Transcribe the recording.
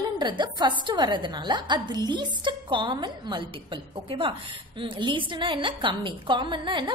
ன்றது ஃபர்ஸ்ட் வர்றதுனால அது least common multiple. ஓகேவா? லீஸ்ட்னா என்ன? கம்மி. காமன்னா என்ன?